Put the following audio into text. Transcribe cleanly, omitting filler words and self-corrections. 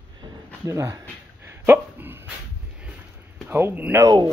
Did I? Oh! Oh no!